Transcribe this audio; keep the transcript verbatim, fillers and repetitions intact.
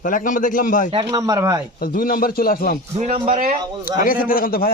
তাহলে এক নম্বর দেখলাম ভাই। এক নাম্বার ভাই। তাহলে দুই নম্বরে চলে আসলাম। দুই নম্বরে। আগে সেটা দেখান তো ভাই।